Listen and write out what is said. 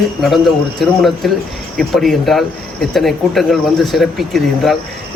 நடந்த ஒரு திருமணத்தில் இப்படி என்றால் எத்தனை கூட்டங்கள் வந்து சிறப்பிக்கிறது என்றால்.